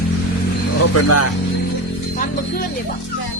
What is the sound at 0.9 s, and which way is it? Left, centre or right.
Speech, left.